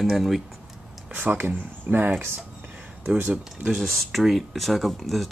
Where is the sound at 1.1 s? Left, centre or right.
Right.